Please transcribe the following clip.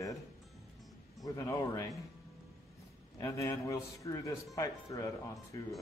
With an O-ring, and then we'll screw this pipe thread onto